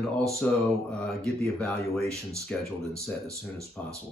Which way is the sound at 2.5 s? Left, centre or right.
Centre.